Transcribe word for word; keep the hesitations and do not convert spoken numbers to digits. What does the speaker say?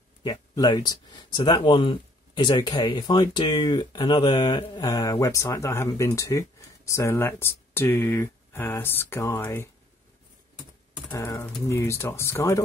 Yeah, loads. So that one is okay. If I do another uh, website that I haven't been to, so let's do uh, Sky uh, news dot sky dot.